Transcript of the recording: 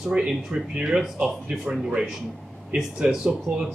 In three periods of different duration. It's the so-called